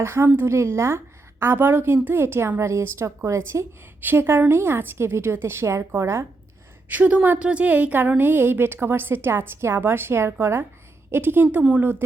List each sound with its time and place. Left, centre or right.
0.0 s a woman's voice: right
4.0 s a woman's voice: right
6.8 s a woman's voice: right